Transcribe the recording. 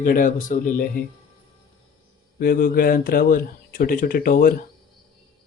घड्याळ बसवलेले आहे. वेगवेगळ्या अंतरावर छोटे छोटे टॉवर.